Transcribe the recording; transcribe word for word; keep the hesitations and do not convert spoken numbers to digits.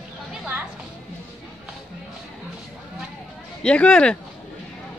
E agora?